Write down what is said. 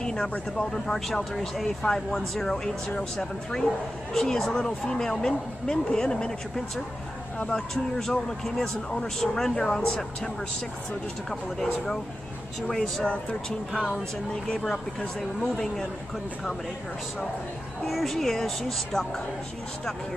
Number at the Baldwin Park Shelter is A5108073. She is a little female min pin, a miniature pinscher, about 2 years old, and came as an owner surrender on September 6th, so just a couple of days ago. She weighs 13 pounds, and they gave her up because they were moving and couldn't accommodate her. So here she is. She's stuck. She's stuck here.